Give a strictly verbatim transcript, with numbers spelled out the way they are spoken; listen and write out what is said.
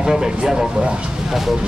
我袂记啊，讲无啊，较多。